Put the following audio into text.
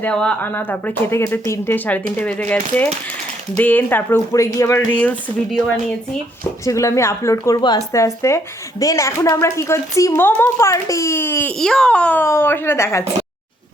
দেওয়া আনা, তারপরে খেতে খেতে 3টে 3:30 বেজে গেছে। দেন তারপরে উপরে গিয়ে আবার রিলস ভিডিও বানিয়েছি, সেগুলো আমি আপলোড করব আস্তে আস্তে। দেন এখন আমরা কি করছি, মোমো পার্টি, ইয়ো, সেটা দেখাচ্ছি।